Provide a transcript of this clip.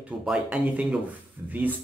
To buy anything of these.